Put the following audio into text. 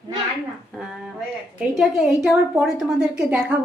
না না, হ্যাঁ, এইটা আবার পরে তোমাদেরকে দেখাবো।